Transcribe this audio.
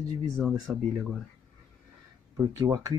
Divisão dessa abelha agora. Porque o acrílico.